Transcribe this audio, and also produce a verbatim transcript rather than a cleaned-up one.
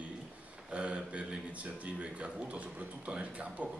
Eh, per le iniziative che ha avuto, soprattutto nel campo, come